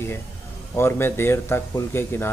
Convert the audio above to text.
है और मैं देर तक पुल के किनारे।